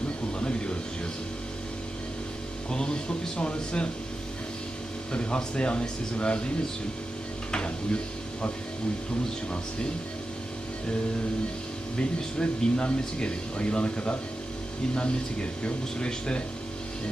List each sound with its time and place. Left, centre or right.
0.4 s a sound: left
2.7 s speech: left
5.1 s speech: left
7.5 s a sound: left
12.0 s speech: left
15.6 s speech: left